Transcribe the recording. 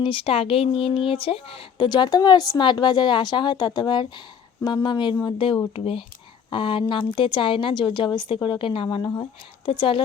জিনিসটা আগেই নিয়ে নিয়েছে। তো যতবার স্মার্ট বাজারে আসা হয় ততবার মাম্মাম এর মধ্যে উঠবে, আর নামতে চায় না, জোর জবরদস্তি করে ওকে নামানো হয়। তো চলো।